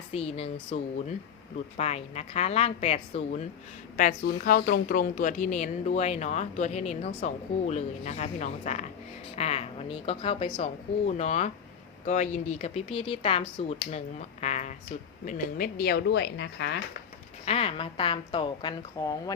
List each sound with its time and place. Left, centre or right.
0.1 s speech: left
17.4 s speech: left